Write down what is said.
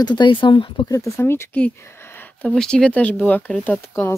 Tutaj są pokryte samiczki. To właściwie też była kryta, tylko no